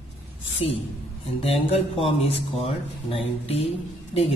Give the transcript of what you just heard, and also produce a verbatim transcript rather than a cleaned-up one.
C, and the angle form is called ninety degree.